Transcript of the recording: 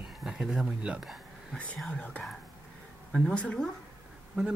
La gente está muy loca. Demasiado loca. ¿Mandemos saludos?